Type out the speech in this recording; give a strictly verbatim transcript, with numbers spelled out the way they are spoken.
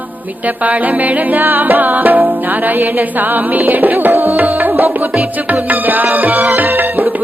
మిట్టపాళ మెడదామా, నారాయణ స్వామి అంటూ మొక్కు తీర్చుకుందామా. ముడుపు.